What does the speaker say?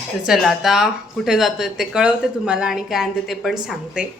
तर चला, आता कुठे जातोय ते कळवते तुम्हाला आणि काय आणते ते पण सांगते.